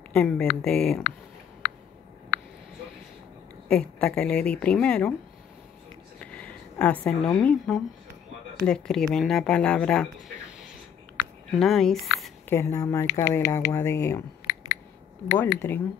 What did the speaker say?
En vez de esta que le di primero, hacen lo mismo, le escriben la palabra Nice, que es la marca del agua de Boldrin.